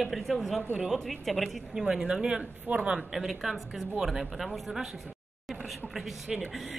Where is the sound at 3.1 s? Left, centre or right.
Centre.